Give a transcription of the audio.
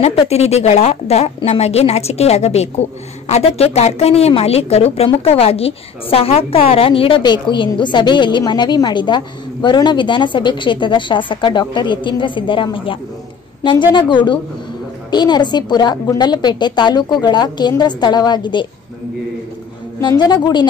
ಜನಪ್ರತಿನಿಧಿಗಳಾದ ನಮಗೆ ನಾಚಿಕೆಯಾಗಬೇಕು. ಅದಕ್ಕೆ ಕಾರ್ಖಾನೆಯ ಮಾಲೀಕರು ಪ್ರಮುಖವಾಗಿ ಸಹಕಾರ ನೀಡಬೇಕು ಎಂದು ಸಭೆಯಲ್ಲಿ ಮನವಿ ಮಾಡಿದ ವರುಣ ವಿಧಾನಸಭೆ ಕ್ಷೇತ್ರದ ಶಾಸಕ ಡಾ ಯತೀಂದ್ರ ಸಿದ್ದರಾಮಯ್ಯ. ನಂಜನಗೂಡು, ಟಿ ನರಸೀಪುರ, ಗುಂಡ್ಲುಪೇಟೆ ತಾಲೂಕುಗಳ ಕೇಂದ್ರ ಸ್ಥಳವಾಗಿದೆ. ನಂಜನಗೂಡಿನ.